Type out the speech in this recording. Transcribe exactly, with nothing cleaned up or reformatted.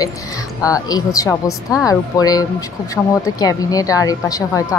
এই হচ্ছে অবস্থা। আর উপরে খুব সম্ভবত ক্যাবিনেট, আর এপাশে হয়তো।